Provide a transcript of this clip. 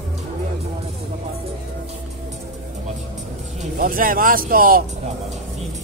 Dobrze, masz to!